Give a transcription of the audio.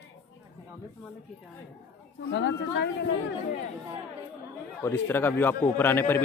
और इस तरह का व्यू आपको ऊपर आने पर।